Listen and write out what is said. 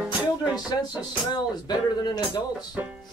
Children's sense of smell is better than an adult's.